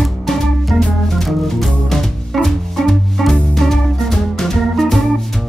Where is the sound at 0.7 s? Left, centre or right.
Centre.